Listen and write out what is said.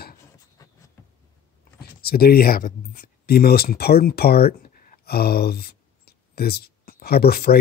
So there you have it, the most important part of this Harbor Freight.